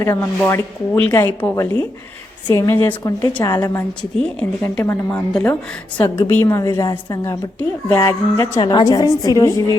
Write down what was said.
కదా, మన బాడీ కూల్గా అయిపోవాలి. సేమియా చేసుకుంటే చాలా మంచిది, ఎందుకంటే మనం అందులో సగ్గుబియ్యం అవి వేస్తాం కాబట్టి వేగంగా చలవ అది ఫ్రెండ్స్ ఈరోజు.